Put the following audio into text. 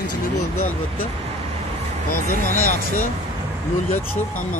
Qiyinchilik bo'ldi albatta. Hozir mana yaxshi yo'lga tushib hamma.